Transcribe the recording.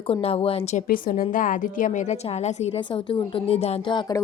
కున్నావు అని చెప్పి సునంద ఆదిత్య మీద చాలా సీరియస్ అవుతూ ఉంటుంది. దాంతో అక్కడ.